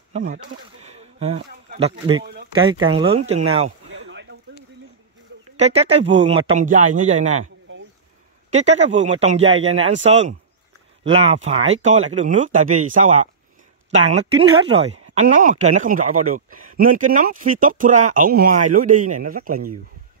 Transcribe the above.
Nó mệt. Đặc biệt cây càng lớn chừng nào, các cái vườn mà trồng dài như vậy nè, các cái vườn mà trồng dài vậy nè anh Sơn, là phải coi lại cái đường nước. Tại vì sao ạ? Tàn nó kín hết rồi, ánh nắng mặt trời nó không rọi vào được, nên cái nấm Phytophthora ở ngoài lối đi này nó rất là nhiều.